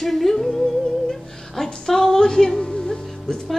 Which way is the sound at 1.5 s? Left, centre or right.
Centre.